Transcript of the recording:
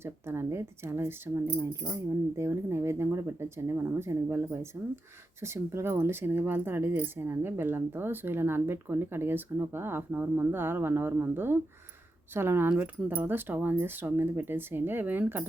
చెప్తానండి. ఇది చాలా ఇష్టం అండి మా ఇంట్లో. ఈవెన్ దేవునికి నైవేద్యం కూడా పెట్టచ్చండి మనము శనగబెల్ల పాయసం. సో సింపుల్గా ఓన్లీ శనగబాలతో రెడీ చేసానండి బెల్లంతో. సో ఇలా నానబెట్టుకొని కడిగేసుకుని ఒక half an hour ముందు are 1 hour ముందు. సో అలా నానబెట్టుకున్న తర్వాత స్టవ్ ఆన్ చేసి స్టవ్ మీద పెట్టేసేయండి. ఏమైనా కట్ట.